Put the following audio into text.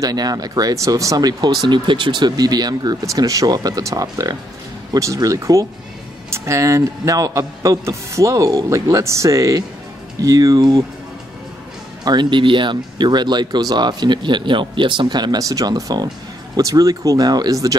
Dynamic, right? So if somebody posts a new picture to a BBM group, it's going to show up at the top there, which is really cool. And now about the flow, like let's say you are in BBM, your red light goes off, you know, you have some kind of message on the phone. What's really cool now is the